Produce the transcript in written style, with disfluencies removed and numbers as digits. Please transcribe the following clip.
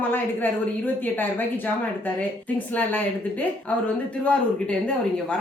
எடுக்கிறாரு. ஒரு 28,000 ரூபாய்க்கு ஜாமான் எடுத்தாரு. திங்ஸ்லாம் எல்லாம் எடுத்துட்டு அவர் வந்து திருவாரூர் கிட்ட இருந்து அவர் இங்க வர.